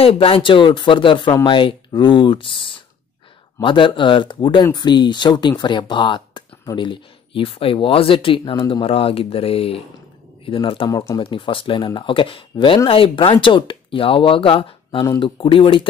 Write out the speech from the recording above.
I branch out further from my roots, Mother Earth wouldn't flee shouting for a bath. ನೋಡಿ ಇಲ್ಲಿ, if I was a tree, ನಾನೊಂದು ಮರ ಆಗಿದ್ದರೆ, ಇದನ್ನು ಅರ್ಥ ಮಾಡ್ಕೊಬೇಕು ನೀವು first ಲೈನನ್ನು. Okay, when I branch out, ಯಾವಾಗ ನಾನೊಂದು ಕುಡಿ ಹೊಡಿತಾ.